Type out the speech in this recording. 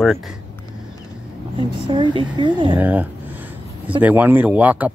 Work. I'm sorry to hear that. Yeah. They want me to walk up.